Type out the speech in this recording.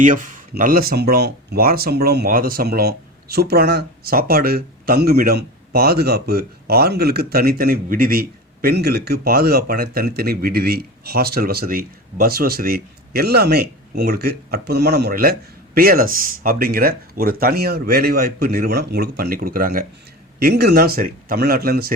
PF, நல்ல சம்பளம், வார சம்பளம், மாத சம்பளம், சூப்பரான சாப்பாடு, தங்குமிடம், பாதுகாப்பு, ஆண்களுக்கு தனித்தனி விடுதி, பெண்களுக்கு பாதுகாப்பான தனித்தனி விடுதி, ஹாஸ்டல் வசதி, பஸ் வசதி எல்லாமே உங்களுக்கு அற்புதமான முறையில் பிஎல்எஸ் அப்படிங்கிற ஒரு தனியார் வேலைவாய்ப்பு நிறுவனம் உங்களுக்கு பண்ணி கொடுக்குறாங்க. எங்கே இருந்தாலும் சரி, தமிழ்நாட்டிலேருந்து சரி.